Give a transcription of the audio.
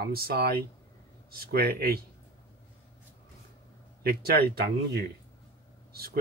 sin square A，亦即係等於 square。